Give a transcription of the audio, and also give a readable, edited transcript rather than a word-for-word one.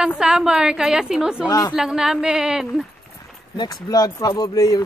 Ang summer, kaya sinusulit lang namin. Next vlog probably.